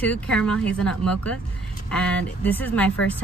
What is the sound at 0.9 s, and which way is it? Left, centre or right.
Speech, left.